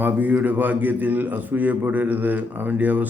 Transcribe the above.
പാപിയുടെ ഭാഗ്യത്തിൽ അസൂയപ്പെടരുത്, അവന്റെ അവസ്ഥ.